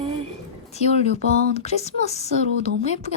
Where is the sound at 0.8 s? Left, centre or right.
Left.